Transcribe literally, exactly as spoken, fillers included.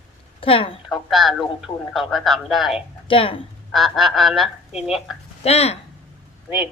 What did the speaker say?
ค่ะ เขากล้าลงทุนเขาก็ทำได้ จ้า อ่าอ่าอ่านะทีเนี้ย จ้า เลข